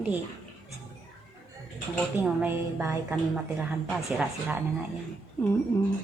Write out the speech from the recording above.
Hindi. Mabuti nga may bahay kami matirahan pa. Sira-sira na nga yan. Mm.